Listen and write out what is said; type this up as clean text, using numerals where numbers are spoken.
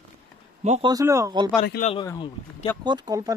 মই কৈছিলোঁ কলপাত এখিলা লৈ আহোঁ বুলি, এতিয়া ক'ত কলপাত?